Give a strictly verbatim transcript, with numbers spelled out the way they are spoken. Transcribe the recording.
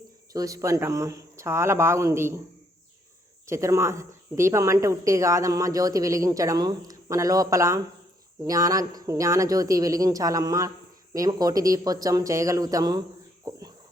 చూసిపోండ్రమ్మ, చాలా బాగుంది. చతుర్మా దీపం అంటే ఉట్టిది కాదమ్మా, జ్యోతి వెలిగించడము. మన లోపల జ్ఞాన జ్ఞానజ్యోతి వెలిగించాలమ్మా. మేము కోటి దీపోత్సవం చేయగలుగుతాము.